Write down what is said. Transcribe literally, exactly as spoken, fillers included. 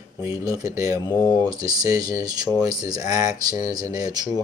When you look at their morals, decisions, choices, actions, and their true